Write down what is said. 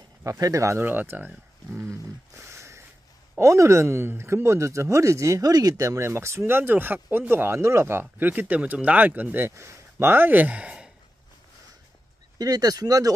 패드가 안 올라갔잖아요. 오늘은 근본적으로 좀 흐리지, 흐리기 때문에 막 순간적으로 확 온도가 안 올라가. 그렇기 때문에 좀 나을 건데, 만약에 이럴 때 순간적으로.